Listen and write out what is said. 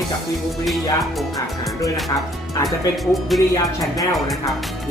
กับพี่อุ๊บวิริยะองอาจหาญด้วยนะครับ อาจจะเป็นอุ๊บวิริยะ Channel นะครับ